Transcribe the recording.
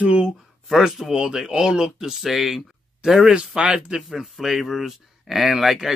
First of all, they all look the same. There is 5 different flavors, and like I